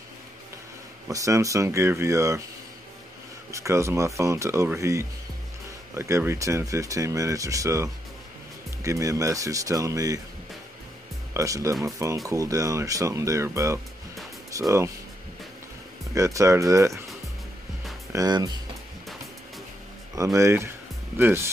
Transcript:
My Samsung GearVR was causing my phone to overheat like every 10-15 minutes or so. Give me a message telling me I should let my phone cool down or something thereabout. So I got tired of that and I made this.